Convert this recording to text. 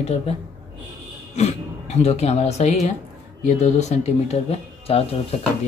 पे, जो कि हमारा सही है। ये 2-2 सेंटीमीटर पे चारों तरफ से कर दिया।